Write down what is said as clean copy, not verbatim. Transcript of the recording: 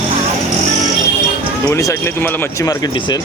दोन्ही साईडने तुम्हाला मच्छी मार्केट दिसेल.